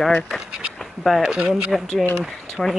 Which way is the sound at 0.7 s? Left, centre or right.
Centre.